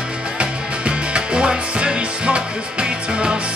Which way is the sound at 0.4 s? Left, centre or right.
Right.